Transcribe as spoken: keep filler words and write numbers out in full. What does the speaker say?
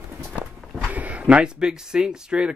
Nice big sink straight